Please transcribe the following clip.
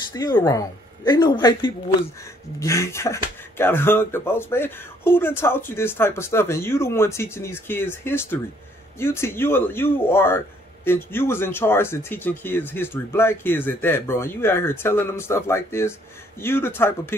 Still wrong. Ain't no white people was got hugged the most, man. Who done taught you this type of stuff? And you the one teaching these kids history. You was in charge of teaching kids history, black kids at that, bro. And you out here telling them stuff like this. You the type of people.